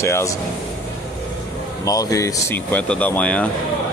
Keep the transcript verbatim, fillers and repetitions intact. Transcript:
Ceasa, nove e cinquenta da manhã.